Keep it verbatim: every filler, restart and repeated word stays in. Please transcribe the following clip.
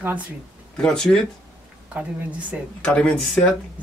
trente-huit. trente-huit. quatre-vingt-dix-sept. quatre-vingt-dix-sept.